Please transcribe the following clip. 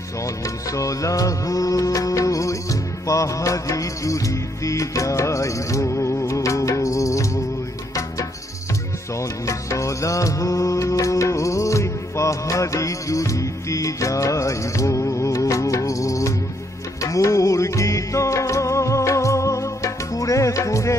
চঞ্চলা হৈ পাহাৰী জুৰিতি যাইব, চঞ্চলা হৈ পাহাৰী জুৰিতি যাইব, মোৰ গীত সুৰে সুৰে।